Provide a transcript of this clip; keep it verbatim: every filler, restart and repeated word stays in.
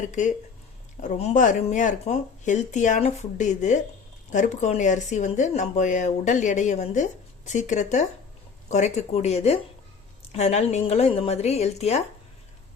இருக்குது. ரொம்ப அருமையாக இருக்கும். ஹெல்த்தியான ஃபுட்டு இது. கருப்பு கவுனி அரிசி வந்து நம்ம உடல் எடையை வந்து சீக்கிரத்தை குறைக்கக்கூடியது. அதனால் நீங்களும் இந்த மாதிரி ஹெல்த்தியாக.